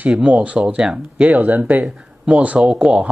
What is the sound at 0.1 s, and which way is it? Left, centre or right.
Speech, right.